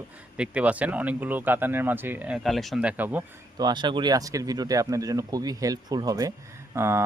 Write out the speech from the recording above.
দেখতে পাচ্ছেন অনেকগুলো কাতানের মাঝে কালেকশন দেখাবো। তো আশা করি আজকের ভিডিওটি আপনাদের জন্য খুবই হেল্পফুল হবে।